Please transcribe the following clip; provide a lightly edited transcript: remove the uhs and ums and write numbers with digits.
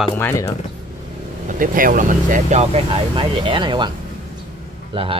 Con máy này nữa. Và tiếp theo là mình sẽ cho cái hệ máy rẻ này các bạn, là hệ.